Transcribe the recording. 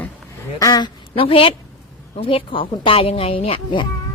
อ่ะน้องเพชร น้องเพชรขอคุณตายังไงเนี่ย